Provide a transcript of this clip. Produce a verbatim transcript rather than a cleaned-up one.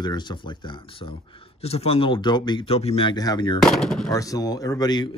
There and stuff like that. So just a fun little dopey, dopey mag to have in your arsenal. Everybody.